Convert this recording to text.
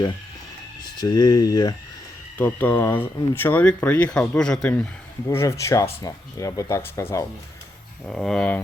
З цієї є. Тобто чоловік приїхав дуже вчасно, я би так сказав.